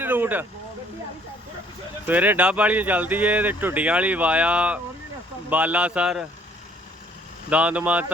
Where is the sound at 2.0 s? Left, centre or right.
Centre.